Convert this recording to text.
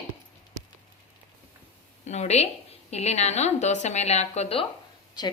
ನೋಡಿ, ಇಲ್ಲಿ ನಾನು ದೋಸೆ ಮೇಲೆ ಹಾಕೋದು.